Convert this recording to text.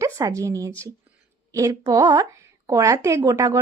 সাজিয়ে নিয়েছি। এরপর কড়াতে গোটা।